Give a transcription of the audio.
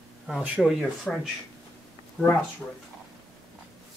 I'll show you a French Ross rifle.